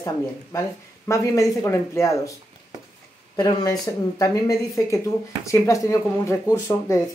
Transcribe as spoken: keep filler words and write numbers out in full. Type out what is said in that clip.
También, ¿vale? Más bien me dice con empleados. Pero me, también me dice que tú siempre has tenido como un recurso de decir,